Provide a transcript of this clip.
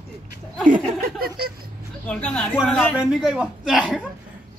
Kuan ka ngah pen ni kai wa.